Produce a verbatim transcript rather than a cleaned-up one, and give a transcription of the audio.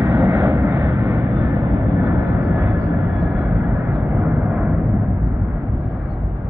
(no speech)